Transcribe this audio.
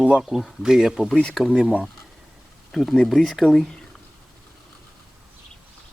Лаку, де я побризкав, нема. Тут не бризкали.